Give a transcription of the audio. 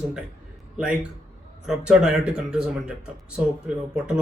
ఉంటాయి. Like ruptured aortic aneurysm అని చెప్తాం. సో పొట్టలో.